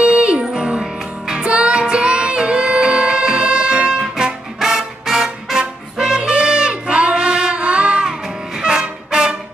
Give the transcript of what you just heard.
Sweet Caroline.